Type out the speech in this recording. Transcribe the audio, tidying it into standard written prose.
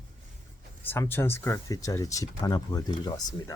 3000 square feet짜리 집 하나 보여드리러 왔습니다.